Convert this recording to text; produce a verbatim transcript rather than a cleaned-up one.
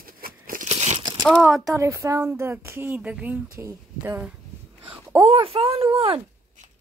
Oh, I thought I found the key, the green key. The Oh, I found one!